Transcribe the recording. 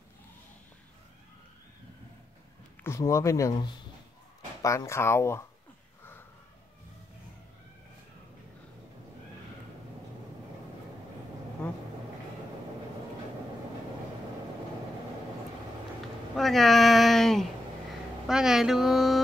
หัวเป็นหยัง ปานขาวอะ ว่าไง ว่าไงลู